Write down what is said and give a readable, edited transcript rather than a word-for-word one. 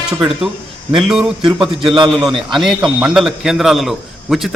ఖర్చు పెడుతూ నెల్లూరు, తిరుపతి జిల్లాలలోని అనేక మండల కేంద్రాలలో ఉచిత